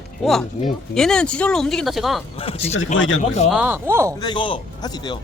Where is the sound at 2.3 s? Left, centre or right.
Centre.